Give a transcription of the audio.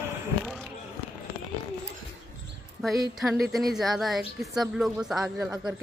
भाई ठंड इतनी ज़्यादा है कि सब लोग बस आग जला करके।